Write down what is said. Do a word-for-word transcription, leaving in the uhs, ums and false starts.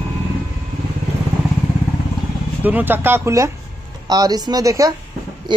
दोनों चक्का खुले और इसमें देखें।